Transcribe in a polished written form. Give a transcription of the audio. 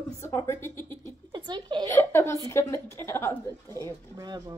I'm sorry. It's okay. I was gonna get on the table. Bravo.